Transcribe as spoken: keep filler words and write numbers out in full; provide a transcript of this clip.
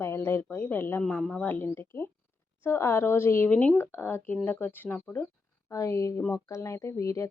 బయలుదేరిపోయి వెళ్ళాం మా అమ్మ వాళ్ళ ఇంటికి. సో ఆ రోజు ఈవినింగ్ కిందకు వచ్చినప్పుడు ఈ మొక్కలను అయితే వీడియో.